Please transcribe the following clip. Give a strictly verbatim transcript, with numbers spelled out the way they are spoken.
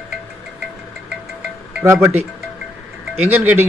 Property எங்கேன்னு கேட்டிங்க.